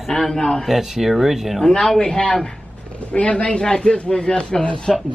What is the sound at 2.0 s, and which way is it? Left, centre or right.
Speech, left.